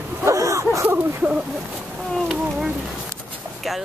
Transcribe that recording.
Oh, God. Oh, Lord. Got